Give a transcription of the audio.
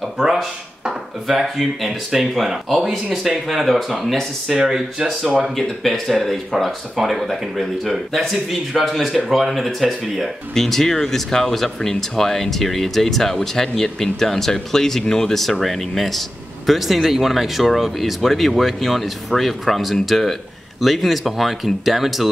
A brush, a vacuum, and a steam cleaner. I'll be using a steam cleaner, though it's not necessary, just so I can get the best out of these products to find out what they can really do. That's it for the introduction. Let's get right into the test video. The interior of this car was up for an entire interior detail, which hadn't yet been done, so please ignore the surrounding mess. First thing that you want to make sure of is whatever you're working on is free of crumbs and dirt. Leaving this behind can damage the